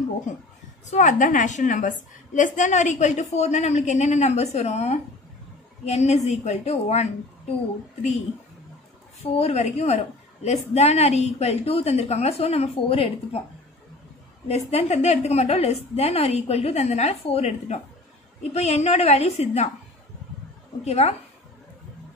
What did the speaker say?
போகும். ஸோ அதுதான் natural numbers. Less than or equal to 4னா நம்மளுக்கு என்னென்ன நம்பர்ஸ் வரும்? N is equal to 1, 2, 3, 4 வரைக்கும் வரும். Less than or equal to தந்திருக்காங்களா? So நம்ம 4 எடுத்துப்போம். லெஸ் தேன் தந்து எடுத்துக்க மாட்டோம். Less than or equal to தந்தனால 4 எடுத்துட்டோம். இப்போ என்னோட வேல்யூஸ் இதுதான், ஓகேவா?